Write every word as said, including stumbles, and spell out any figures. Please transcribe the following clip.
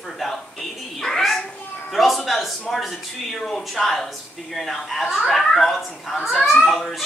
For about eighty years. They're also about as smart as a two-year-old child is figuring out abstract thoughts and concepts, colors,